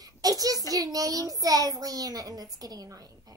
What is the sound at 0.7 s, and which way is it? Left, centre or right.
A child's voice, right.